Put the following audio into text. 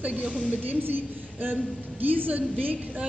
Regierung, mit dem sie diesen Weg.